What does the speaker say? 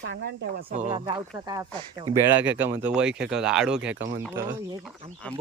सांगा ठेवा सगळ्या गावचं काय असतात तेवढं. बेळा खेका म्हणतं, वय खेका, आडो खेका म्हणतं. हो, हे आमचं. आंबो.